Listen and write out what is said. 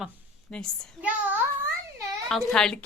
Neyse. Ya anne. Al terlik.